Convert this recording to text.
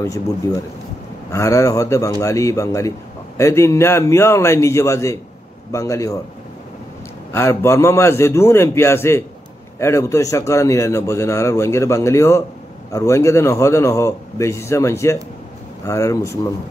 Maincé bút di fare. Añáráre hoódde Bangali, Bangali. Edin na Min Aung Hlaing nize baze Bangali hoór. Ar Borma mazé zedún MP asé, éçe bútore cótkora 99 zone añára Ruáinggare Bangali hoó, ar Ruáingga de nohoó de nohoó, beci issá maincé añáráre Musolman hoó.